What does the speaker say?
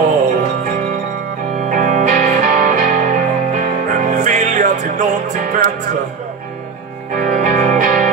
En vilja till någonting bättre.